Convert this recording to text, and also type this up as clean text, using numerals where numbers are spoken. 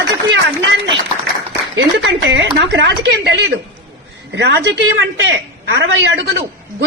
రాజకీయ అజ్ఞాన్నే. ఎందుకంటే నాకు రాజకీయం తెలీదు. రాజకీయం అంటే 60 అడుగులు.